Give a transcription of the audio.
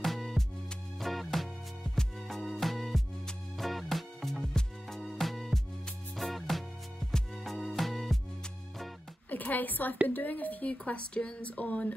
Okay, so I've been doing a few questions on